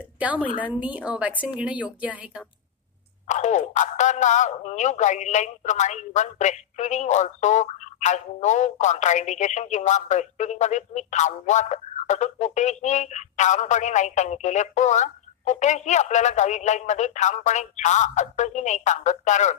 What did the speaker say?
त्या महिलांनी वॅक्सिन घेणं योग्य आहे का? हो, आता ना न्यू गाईडलाईन प्रमाणे even breastfeeding also has no contraindication किंवा ब्रेस्टफिडिंग मध्ये तुम्ही थांबवा असं कुठेही ठामपणे नाही सांगितलेले. पण कुठेही आपल्याला गाईडलाईन मध्ये ठामपणे घ्या असंही नाही सांगत, कारण.